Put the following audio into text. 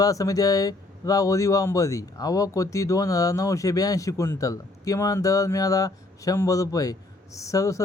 समिती आहे राहुरी वांबोरी. आवक होती 2982 क्विंटल. किमान दर मिळाला 100 रुपये. सर्व.